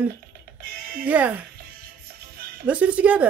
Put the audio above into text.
Yeah. Let's do this together.